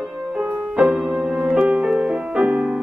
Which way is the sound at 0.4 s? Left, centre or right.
Centre.